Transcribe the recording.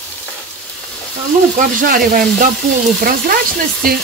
Лук обжариваем до полупрозрачности.